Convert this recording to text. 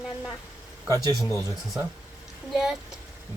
Kaç yaşında olacaksın sen? 4.